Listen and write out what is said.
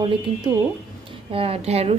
কিন্তু ঢেঁড়স।